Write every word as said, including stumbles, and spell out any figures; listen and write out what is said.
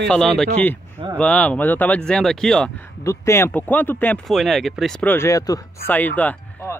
Falando aqui, ah. Vamos, mas eu tava dizendo aqui, ó, do tempo. Quanto tempo foi, né, para esse projeto sair da... Ó,